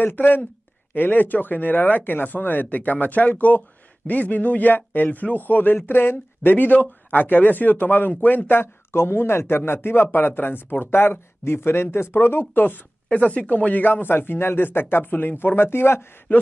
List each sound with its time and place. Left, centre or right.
0.0 s speech: left
8.9 s speech: left
13.1 s speech: left
16.3 s a man's voice: left